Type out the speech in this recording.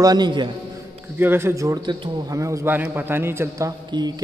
नहीं गया, क्योंकि अगर इसे जोड़ते तो हमें उस बारे में पता नहीं चलता कि।